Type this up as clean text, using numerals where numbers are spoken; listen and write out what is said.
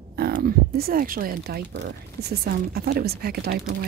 This is actually a diaper. This is I thought it was a pack of diaper wipes.